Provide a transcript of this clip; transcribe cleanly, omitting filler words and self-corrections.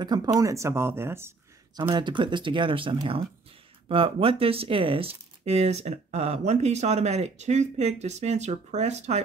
The components of all this. So I'm going to have to put this together somehow. But what this is, is an one-piece automatic toothpick dispenser press type.